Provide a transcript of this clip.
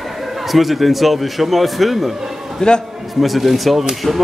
Jetzt muss ich den Service schon mal filmen. Bitte? Jetzt muss ich den Service schon mal.